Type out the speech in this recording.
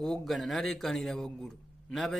Okuwoggana n'aleekaanira waggulu.